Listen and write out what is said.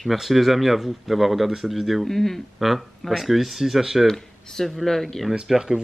Merci les amis à vous d'avoir regardé cette vidéo. Hein? Parce que ici s'achève ce vlog. On espère que vous